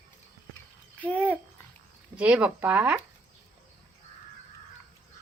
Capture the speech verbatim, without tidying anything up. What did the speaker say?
जय बाप्पा.